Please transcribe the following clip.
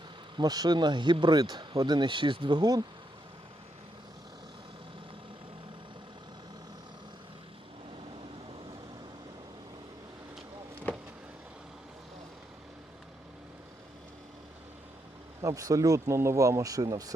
Машина гібрид 1,6 двигун. Абсолютно нова машина.